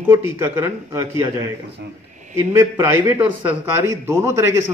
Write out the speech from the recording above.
टीकाकरण किया जाएगा। इनमें प्राइवेट और सरकारी दोनों तरह के।